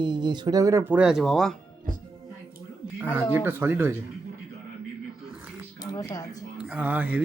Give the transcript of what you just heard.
Sweater ফোয়েটার পরে আছে বাবা। হ্যাঁ, আজকেরটা সলিড হয়েছে। বসে আছে। হেভি।